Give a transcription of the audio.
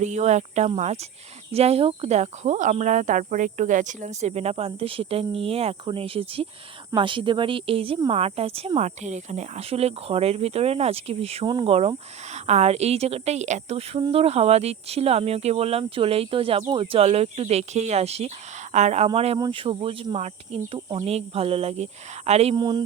প্রিয় একটা মাছ। যাই হোক, দেখো আমরা তারপরে একটু গেছিলাম 7 আপ আনতে, সেটা নিয়ে এখন এসেছি মাসিদের বাড়ি। এই যে মাঠ আছে, মাঠের এখানে আসলে ঘরের ভিতরে না আজকে ভীষণ গরম, আর এই জায়গাটাই এত সুন্দর হাওয়া দিচ্ছিল, আমি ওকে বললাম চলেই তো যাব, চলো একটু দেখেই আসি। আর আমার এমন সবুজ মাঠ কিন্তু অনেক ভালো লাগে। আর এই মন্দির।